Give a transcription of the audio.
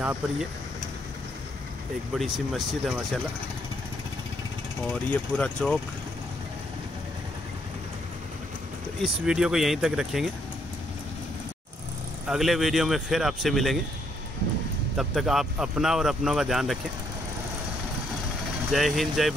यहाँ पर ये एक बड़ी सी मस्जिद है माशाल्लाह, और ये पूरा चौक। तो इस वीडियो को यहीं तक रखेंगे, अगले वीडियो में फिर आपसे मिलेंगे। तब तक आप अपना और अपनों का ध्यान रखें। जय हिंद, जय।